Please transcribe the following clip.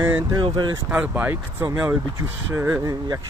Te rowery Starbike, co miały być już jak